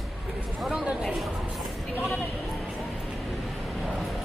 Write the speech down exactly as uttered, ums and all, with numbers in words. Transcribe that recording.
Urong doon tayo. Dito ka na tayo.